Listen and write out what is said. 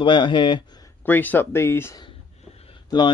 The way out here, grease up these lines.